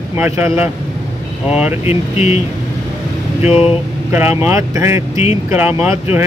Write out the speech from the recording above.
माशाअल्लाह। और इनकी जो करामात हैं, तीन करामात जो हैं।